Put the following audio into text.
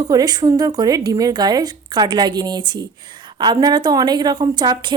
করে সুন্দর করে ডিমের গায়ে কাট লাগিয়ে নিয়েছি। আপনারা তো অনেক রকম চাপ খেয়ে।